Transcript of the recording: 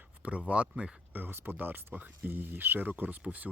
В приватних господарствах і широко розповсюджена.